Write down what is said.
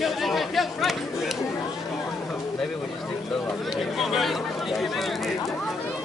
Maybe we just need to throw like Jackson.